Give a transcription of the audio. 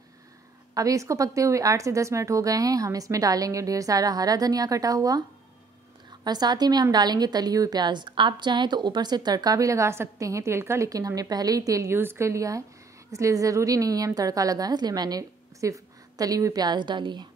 अभी इसको पकते हुए 8 से 10 मिनट हो गए हैं। हम इसमें डालेंगे ढेर सारा हरा धनिया कटा हुआ और साथ ही में हम डालेंगे तली हुई प्याज। आप चाहें तो ऊपर से तड़का भी लगा सकते हैं तेल का, लेकिन हमने पहले ही तेल यूज़ कर लिया है, इसलिए ज़रूरी नहीं है हम तड़का लगाएं, इसलिए मैंने सिर्फ तली हुई प्याज डाली है।